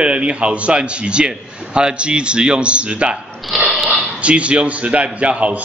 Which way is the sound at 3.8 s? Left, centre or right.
Right.